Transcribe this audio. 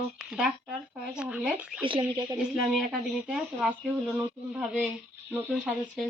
Doctor Faiz Ahmed Islamic academy. ইসলামী একাডেমিতে। তো আজকে হলো নতুনভাবে নতুন সাজেছে।